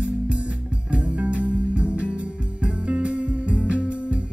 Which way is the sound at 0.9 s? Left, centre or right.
Right.